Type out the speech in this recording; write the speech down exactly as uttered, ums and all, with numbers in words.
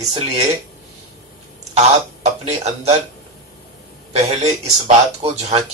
इसलिए आप अपने अंदर पहले इस बात को झांकिए।